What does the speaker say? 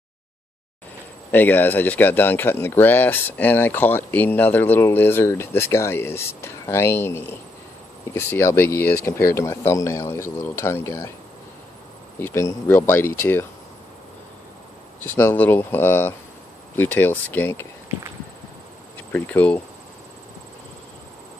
Hey guys, I just got done cutting the grass and I caught another little lizard. This guy is tiny. You can see how big he is compared to my thumbnail. He's a little tiny guy. He's been real bitey too. Just another little blue-tailed skink. He's pretty cool.